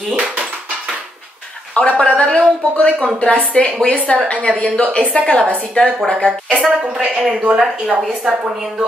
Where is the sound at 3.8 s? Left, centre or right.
Left.